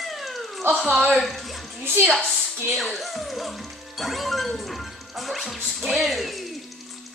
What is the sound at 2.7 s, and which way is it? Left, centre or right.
Speech, centre.